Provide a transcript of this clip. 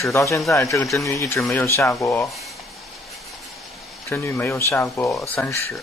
始到现在，这个帧率一直没有下过，帧率没有下过30。